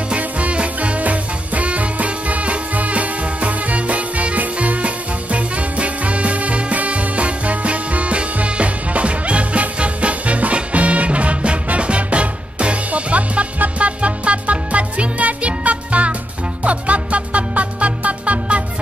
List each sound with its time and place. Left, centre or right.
0.1 s music: right